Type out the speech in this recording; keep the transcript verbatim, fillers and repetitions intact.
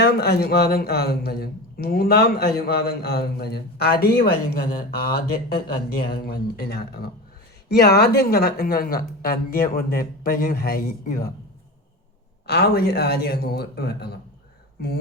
അനുപാതം കാണുന്നതും മൂന്നാം അനുപാതം കാണുന്നതും അതേ വരുന്നത് ആദ്യത്തെ സംഖ്യയാണ് മനസ്സിലാക്കണം. ഈ ആദ്യം കിടക്കുന്ന സംഖ്യ കൊണ്ട് എപ്പോഴും ഹരിക്കുക. ആ ഒരു കാര്യം ഒന്ന് ഓർത്ത് വെക്കണം.